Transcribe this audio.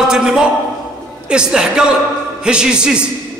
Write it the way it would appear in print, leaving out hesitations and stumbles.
Walaaltinimo, isdhexgal, heshiisiis.